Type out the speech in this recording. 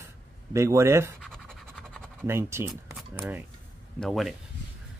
Big what if? 19. All right. No what if.